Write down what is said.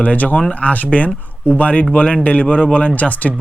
যখন আসবেন Uber it বলেন, ডেলিভারি বলেন, জাস্ট it.